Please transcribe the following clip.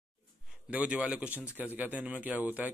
देखो जो वाले क्वेश्चन कैसे कहते हैं, इनमें क्या होता है।